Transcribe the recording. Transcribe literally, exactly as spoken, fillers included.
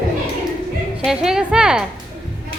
শেষ হয়ে গেছে।